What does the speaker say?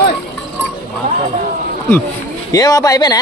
ఏమప్ప అయిపోయినా?